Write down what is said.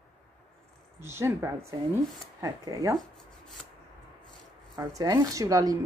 الجنب عاوتاني هكايا، عاوتاني نخشيو la.